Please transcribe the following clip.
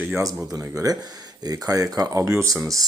Yazmadığına göre KYK alıyorsanız.